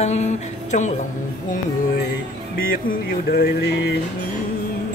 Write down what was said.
Trong lòng muôn người biết yêu đời liền.